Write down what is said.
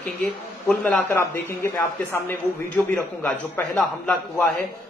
देखेंगे, कुल मिलाकर आप देखेंगे, मैं आपके सामने वो वीडियो भी रखूंगा जो पहला हमला हुआ है।